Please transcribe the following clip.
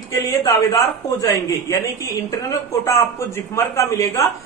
के लिए दावेदार हो जाएंगे। यानी कि इंटरनल कोटा आपको जिपमर का मिलेगा।